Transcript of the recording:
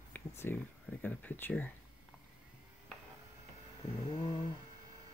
You can see we've already got a picture on the wall.